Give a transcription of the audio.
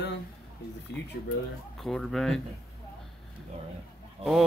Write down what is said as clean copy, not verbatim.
He's the future, brother. Quarterback. He's all right. Oh.